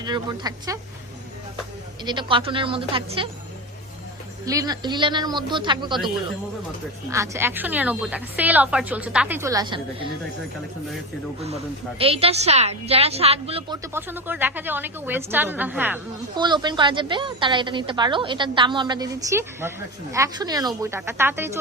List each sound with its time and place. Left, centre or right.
0.0 s a woman's voice: centre
2.0 s a woman's voice: centre
4.4 s a woman's voice: centre
7.1 s a woman's voice: centre
11.3 s a woman's voice: centre